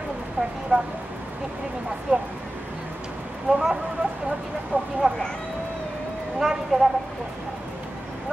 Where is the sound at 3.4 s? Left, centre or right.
Centre.